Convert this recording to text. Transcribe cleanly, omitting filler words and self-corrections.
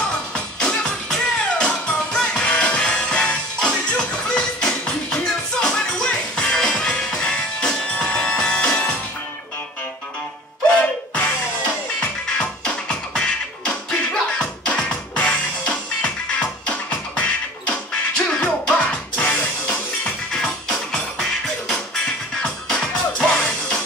Who doesn't care about my race? Only you can please me in so many ways. Kick up。10秒前。